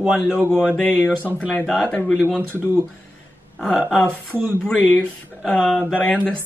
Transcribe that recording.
One logo a day or something like that. I really want to do a full brief that I understand.